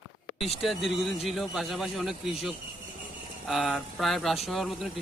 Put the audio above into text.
ব্রিজটা দীর্ঘদিন ছিল, পাশাপাশি অনেক কৃষক আর প্রায় 500-র মতন।